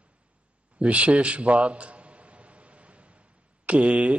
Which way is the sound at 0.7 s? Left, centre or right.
Right.